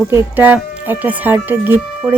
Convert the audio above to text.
ওকে একটা একটা shirt gift করে।